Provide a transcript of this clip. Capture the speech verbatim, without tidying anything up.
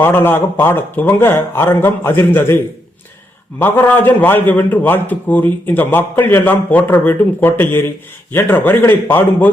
பாடலாக பாடத் துவங்க அரங்கம் அதிர்ந்தது. மகராஜன் வாழ்கவென்று வாழ்த்து கூறி இந்த மக்கள் எல்லாம் போற்ற வேண்டும் கோட்டையேறி என்ற வரிகளை பாடும்போது.